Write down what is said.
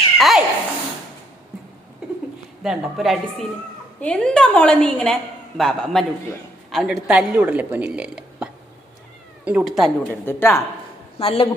ആയ് ഇതാണ്ട അപ്പോൾ ഒരു അടിസീന്. എന്താ മോളെ നീ ഇങ്ങനെ? ബാബ അമ്മന്റെ കുട്ടി വേണം. അവന്റെ അടുത്ത് തല്ലുവിടല്ലേ പൊന്നില്ല. ബാ, എന്റെ കുട്ടി തല്ലുവിടരുത് കേട്ടാ. നല്ല.